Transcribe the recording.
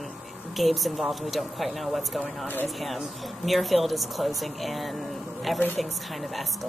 Gabe's involved, and we don't quite know what's going on with him. Muirfield is closing in. Everything's kind of escalating.